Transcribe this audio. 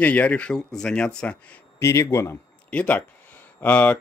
Я решил заняться перегоном. Итак,